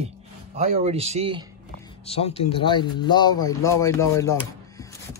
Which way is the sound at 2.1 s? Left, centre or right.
Centre.